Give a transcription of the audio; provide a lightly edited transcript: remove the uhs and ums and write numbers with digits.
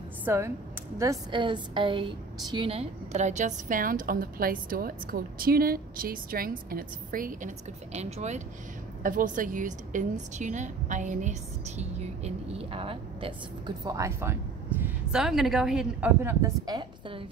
So this is a tuner that I just found on the Play Store. It's called Tuner G-Strings, and it's free and it's good for Android. I've also used Instuner, Instuner, that's good for iPhone. So I'm going to go ahead and open up this app that I've